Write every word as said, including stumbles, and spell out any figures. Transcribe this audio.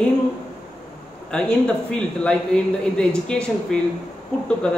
In uh, in the field, like in the, in the education field, put together.